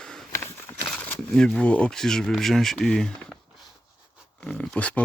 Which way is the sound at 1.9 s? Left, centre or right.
Centre.